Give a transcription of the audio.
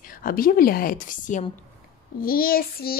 Объявляет всем. Если.